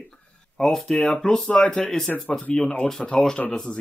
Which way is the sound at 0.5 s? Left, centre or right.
Centre.